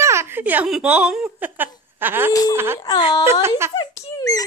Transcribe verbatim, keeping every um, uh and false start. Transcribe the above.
Your mom. Oh, it's so cute.